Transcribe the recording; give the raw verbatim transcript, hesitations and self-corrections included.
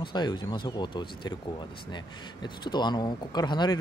の際、宇島港とジテル港はですね、えっと、ちょっとあのここから離れる。